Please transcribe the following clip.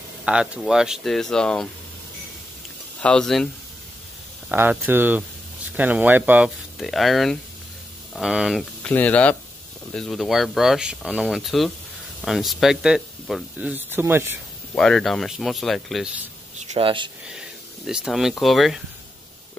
I had to wash this housing. I had to just kind of wipe off the iron and clean it up. This with the wire brush on that one too. And inspect it, but there's too much water damage. Most likely it's trash. This time we cover.